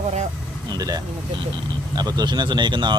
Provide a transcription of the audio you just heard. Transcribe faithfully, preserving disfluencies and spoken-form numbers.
കുറേ ഉണ്ടല്ലേ? അപ്പോൾ കൃഷിനെ സ്നേഹിക്കുന്ന.